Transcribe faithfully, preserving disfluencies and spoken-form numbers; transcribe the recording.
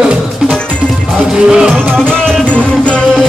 Àdìo.